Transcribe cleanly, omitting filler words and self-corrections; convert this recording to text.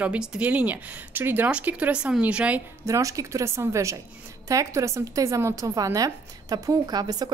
Zrobić dwie linie, czyli drążki, które są niżej, drążki, które są wyżej. Te, które są tutaj zamontowane, ta półka, wysokość